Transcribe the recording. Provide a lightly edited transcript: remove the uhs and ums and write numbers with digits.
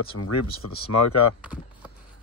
Got some ribs for the smoker.